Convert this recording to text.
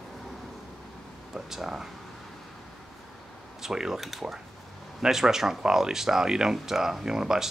But that's what you're looking for. Nice restaurant quality style. You don't want to buy